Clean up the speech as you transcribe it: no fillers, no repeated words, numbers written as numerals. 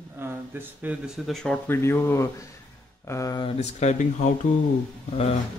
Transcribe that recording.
This is a short video describing how to